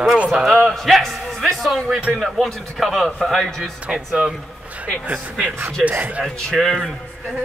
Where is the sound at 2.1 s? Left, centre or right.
Centre.